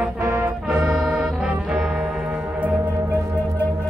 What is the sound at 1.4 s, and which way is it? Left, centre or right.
Trombone, centre.